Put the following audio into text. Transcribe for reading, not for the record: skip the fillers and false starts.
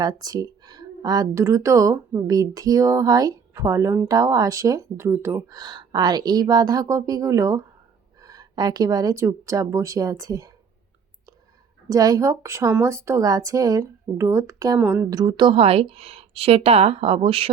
লাগাচ্ছি। আর দ্রুত বৃদ্ধিও হয়, ফলনটাও আসে দ্রুত। আর এই বাঁধাকপিগুলো একেবারে চুপচাপ বসে আছে। যাই হোক, সমস্ত গাছের গ্রোথ কেমন দ্রুত হয় সেটা অবশ্যই।